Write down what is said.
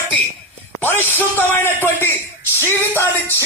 పరిశుద్ధమైనటువంటి జీవితాన్ని.